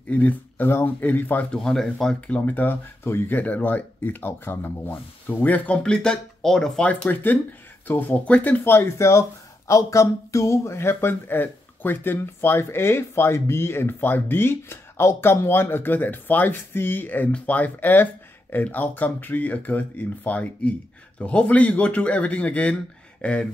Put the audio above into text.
It is around 85 to 105 kilometers. So you get that right, it's outcome number 1. So we have completed all the 5 questions. So for question 5 itself, outcome 2 happens at question 5A, 5B, and 5D. Outcome 1 occurs at 5C and 5F, and outcome 3 occurs in 5E. So hopefully you go through everything again, and